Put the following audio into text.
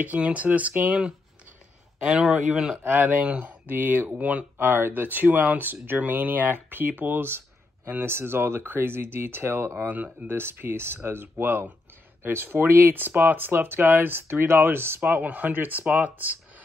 Breaking into this game, and we're even adding the 2-ounce Germaniac Peoples, and this is all the crazy detail on this piece as well. There's 48 spots left, guys. $3 a spot, 100 spots.